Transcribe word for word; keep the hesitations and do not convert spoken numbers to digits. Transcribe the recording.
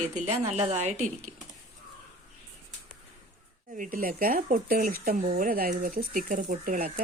ചെയ്യത്തില്ല, നല്ലതായിട്ടിരിക്കും. വീട്ടിലൊക്കെ പൊട്ടുകൾ ഇഷ്ടം പോലെ, അതായത് ഇതുപോലത്തെ സ്റ്റിക്കർ പൊട്ടുകളൊക്കെ.